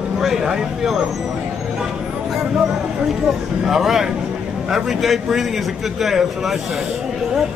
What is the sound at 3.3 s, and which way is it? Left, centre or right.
A man's voice, centre.